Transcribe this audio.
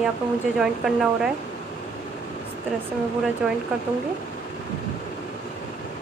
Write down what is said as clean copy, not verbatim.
यहाँ पर मुझे जॉइंट करना हो रहा है। इस तरह से मैं पूरा जॉइंट कर दूँगी।